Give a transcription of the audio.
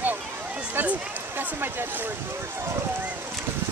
That's what my dad Ford Rover.